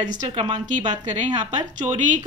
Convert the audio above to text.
Register क्रमांक की बात करें यहाँ पर, चोरी।